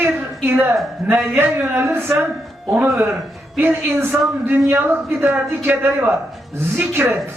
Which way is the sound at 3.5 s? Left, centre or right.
Right.